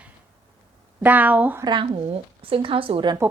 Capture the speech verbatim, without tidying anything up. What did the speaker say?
ดาวราหูซึ่งเข้าสู่เรือนภพ